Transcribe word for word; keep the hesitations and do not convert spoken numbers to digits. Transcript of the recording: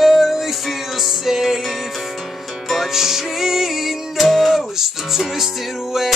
Barely feel safe, but she knows the twisted way.